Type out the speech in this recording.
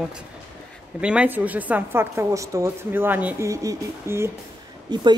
Вот. И понимаете, уже сам факт того, что вот в Милане и.